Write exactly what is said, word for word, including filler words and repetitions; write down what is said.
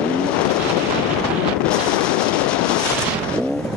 (no speech)